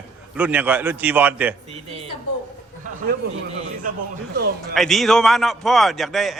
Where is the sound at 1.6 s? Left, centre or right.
Right.